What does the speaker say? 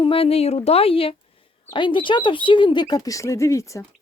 У мене і руда є. А індичата всі в індика пішли, дивіться.